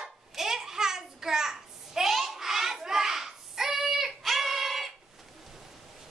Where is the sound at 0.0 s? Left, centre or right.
Centre.